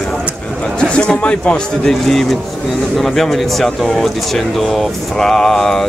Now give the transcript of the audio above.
Ci siamo mai posti dei limiti, non abbiamo iniziato dicendo fra